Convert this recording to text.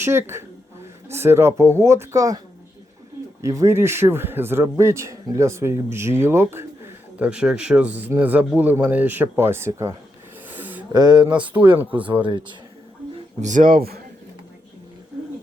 Чик, сира погодка. І вирішив зробити для своїх бджілок. Так що, якщо не забули, в мене є ще пасіка. Настоянку зварити. Взяв.